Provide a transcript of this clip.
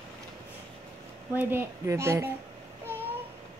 Ribbit. Ribbit.